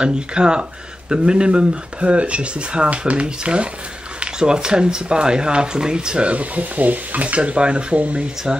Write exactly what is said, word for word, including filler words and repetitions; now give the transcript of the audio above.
And you can't, the minimum purchase is half a metre. So I tend to buy half a metre of a couple instead of buying a full metre.